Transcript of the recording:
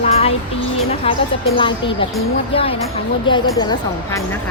รายปีนะคะ ก็จะเป็นรายปีแบบมีงวดย่อยนะคะ งวดย่อยก็เดือนละ2,000นะคะ